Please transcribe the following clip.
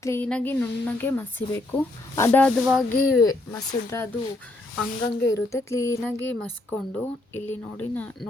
ಕ್ಲೀನಾಗಿ ನುಣ್ಣಗೆ ಮಸಿಬೇಕು. ಅದಾದವಾಗಿ ಮಸಿದ್ರೆ ಅದು ಹಂಗಂಗೆ ಇರುತ್ತೆ. ಕ್ಲೀನಾಗಿ ಮಸ್ಕೊಂಡು ಇಲ್ಲಿ ನೋಡಿ.